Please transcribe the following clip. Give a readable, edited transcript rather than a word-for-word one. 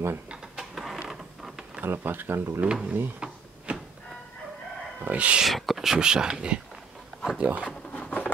Teman, kita lepaskan dulu ini. Wih, kok susah nih. Ayo.